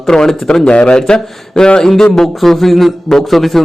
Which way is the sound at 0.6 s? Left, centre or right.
Left.